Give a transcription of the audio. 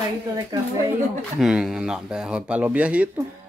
De café, hijo. No, mejor para los viejitos.